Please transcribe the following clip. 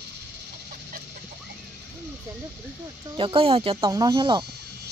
Cho có cho tổng nó hết rồi.